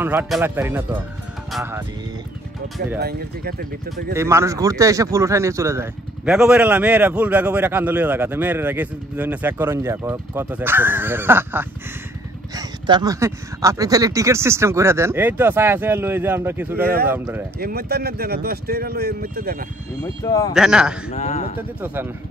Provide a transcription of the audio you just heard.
আটকা লাগতারি না তো। আহারে, এই মানুষ ঘুরতে এসে ফুল উঠায় নিয়ে চলে যায়। ব্যাগো বেরালাম, মেয়েরা ফুল ব্যাগো বেরা কান্দ লইয়া জায়গা, মেয়েরা গেছে জন্য চেক করুন যা, কত চেক করুন। তার মানে আপনি তাহলে টিকিট সিস্টেম করে দেন। এই তো ছায়া ছায়া লই যে আমরা কিছুটা আমরা এমনিতে না দেনা, 10 টাকা লই এমনিতে দেনা, এমনিতে দেনা না, এমনিতে দিত না।